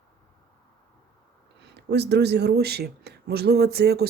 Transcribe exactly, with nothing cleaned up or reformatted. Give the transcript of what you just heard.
Ось, друзі, гроші. Можливо, це якось.